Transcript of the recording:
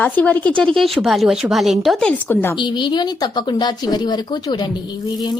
రాశి వారికి జరిగే శుభాలు అశుభాలేంటో తెలుసుకుందాం. ఈ వీడియోని తప్పకుండా చివరి వరకు చూడండి. ఈ వీడియోని